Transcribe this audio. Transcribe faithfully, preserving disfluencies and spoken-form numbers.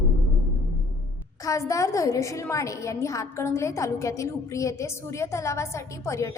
खासदार धैर्यशील माने यांनी हातकणंगले तालुक्यातील हुपरी येथे सूर्य तलावासाठी पर्यटन.